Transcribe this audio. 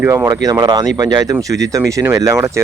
രൂപ മുടക്കി നമ്മുടെ റാന്നി പഞ്ചായത്തും ശുചിത്വ മിഷനും എല്ലാം കൂടെ.